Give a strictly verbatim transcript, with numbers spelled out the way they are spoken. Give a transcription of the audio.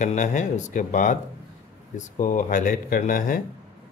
करना है। उसके बाद इसको हाईलाइट करना है।